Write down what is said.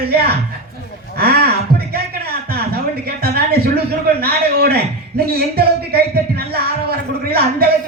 இல்லையா? அப்படி கேட்கணும் ஆத்தா. சவுண்ட் கேட்டா தானே சுள்ளு சுருக்கு நாடகம் ஓட. நீங்க எந்த அளவுக்கு கைத்தட்டி நல்ல ஆரவாரம் கொடுக்குறீங்களோ அந்த அளவுக்கு.